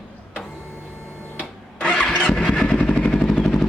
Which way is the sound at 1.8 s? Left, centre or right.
Left.